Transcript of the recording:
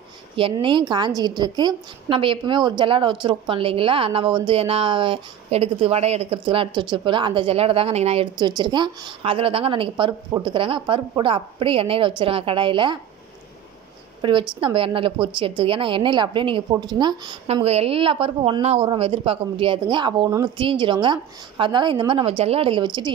எண்ணெயும் காஞ்சிக்கிட்டு இருக்குது. நம்ம எப்பவுமே ஒரு ஜல்லாடை வச்சுருப்போம் இல்லைங்களா, நம்ம வந்து என்ன எடுக்கிறதுக்கு வடை எடுக்கிறதுக்குலாம் எடுத்து வச்சுருப்போம். அந்த ஜல்லாடை தாங்க இன்றைக்கி நான் எடுத்து வச்சுருக்கேன். அதில் தாங்க நான் இன்றைக்கி பருப்பு போட்டுக்கிறேங்க. பருப்பு போட்டு அப்படியே எண்ணெயில் வச்சுருங்க கடாயில். இப்படி வச்சுட்டு நம்ம எண்ணெயில் பொரிச்சு எடுத்து, ஏன்னா எண்ணெயில் அப்படியே நீங்கள் போட்டுட்டிங்கன்னா நமக்கு எல்லா பருப்பும் ஒன்றா வரும், நம்ம எதிர்பார்க்க முடியாதுங்க. அப்போ ஒன்று ஒன்று தீஞ்சிருங்க. அதனால இந்த மாதிரி நம்ம ஜல்லாடையில் வச்சுட்டு.